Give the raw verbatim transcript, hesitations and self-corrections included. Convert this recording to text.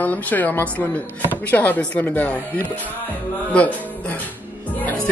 Let me show y'all my slimming. Let me show you how I've been slimming down. He, look, I can